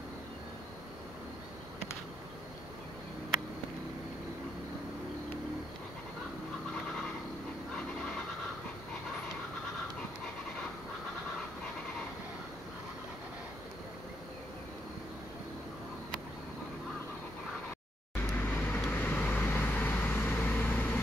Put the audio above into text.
(no speech)